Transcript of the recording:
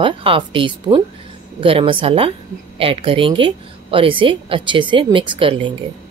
और half tea spoon गरम मसाला add करेंगे और इसे अच्छे से मिक्स कर लेंगे।